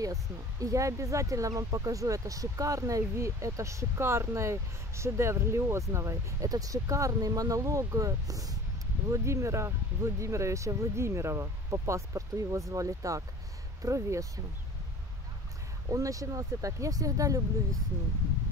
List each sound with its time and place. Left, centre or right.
0.0 s speech: right
9.1 s speech: right
15.9 s speech: right